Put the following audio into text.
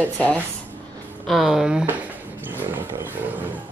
Test.